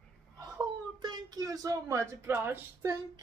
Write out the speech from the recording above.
Oh, thank you so much, Prash. Thank.